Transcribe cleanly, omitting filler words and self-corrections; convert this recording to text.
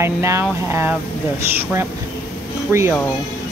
I now have the shrimp Creole.